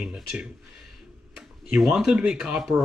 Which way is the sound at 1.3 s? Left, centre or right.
Centre.